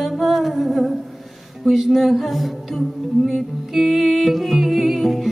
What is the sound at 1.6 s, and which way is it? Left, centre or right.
Music, centre.